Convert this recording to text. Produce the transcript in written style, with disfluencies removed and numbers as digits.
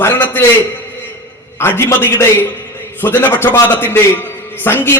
ഭരണത്തിലെ അഴിമതിയുടെ, സ്വജനപക്ഷപാതത്തിന്റെ, സംഘി.